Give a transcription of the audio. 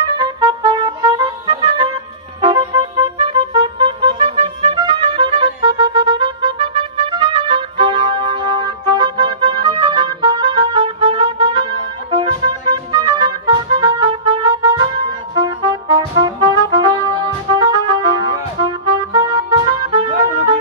(no speech)